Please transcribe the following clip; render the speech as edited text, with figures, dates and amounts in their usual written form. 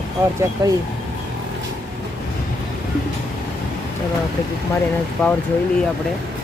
Power check કરીએ. ચલો, આપણે કિક મારીને પાવર જોઈ લઈએ આપણે.